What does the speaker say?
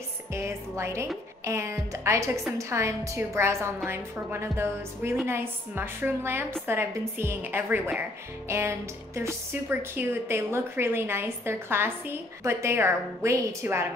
Is lighting, and I took some time to browse online for one of those really nice mushroom lamps that I've been seeing everywhere, and they're super cute, they look really nice, they're classy, but they are way too out of